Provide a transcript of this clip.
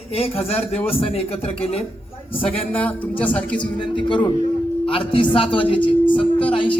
1000 देवस्थान एकत्र केले. सगळ्यांना तुमच्यासारखीच विनंती करून आरती 7 वाजेची 70-80.